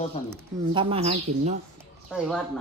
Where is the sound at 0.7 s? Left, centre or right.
Centre.